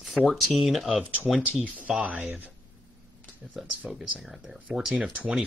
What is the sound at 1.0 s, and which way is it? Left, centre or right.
Speech, right.